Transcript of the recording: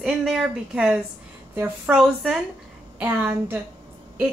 In there because they're frozen and it